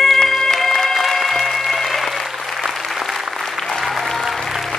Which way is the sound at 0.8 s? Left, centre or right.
Centre.